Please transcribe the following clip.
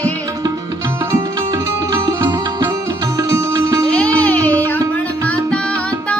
હે અબળ માતા.